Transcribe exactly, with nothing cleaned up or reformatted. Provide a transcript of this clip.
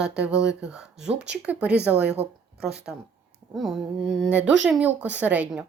Великих зубчики, порізала його просто, ну, не дуже мілко, середньо.